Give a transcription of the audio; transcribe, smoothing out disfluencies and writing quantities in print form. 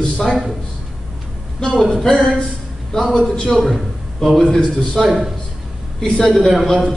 Disciples. Not with the parents, not with the children, but with his disciples. He said to them, "Let the